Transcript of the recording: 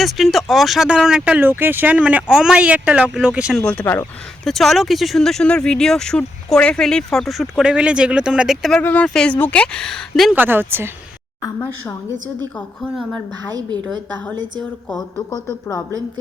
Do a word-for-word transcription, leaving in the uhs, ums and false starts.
কিন্তু অসাধারণ একটা লোকেশন, মানে অমায়িক একটা লোকেশন বলতে পারো। তো চলো কিছু সুন্দর সুন্দর ভিডিও শ্যুট করে ফেলি, ফটো শ্যুট করে ফেলি, যেগুলো তোমরা দেখতে পারবে আমার ফেসবুকে। দেন কথা হচ্ছে। আমার সঙ্গে যদি কখনো আমার ভাই বেরোয়, তাহলে যে ওর কত কত প্রবলেম।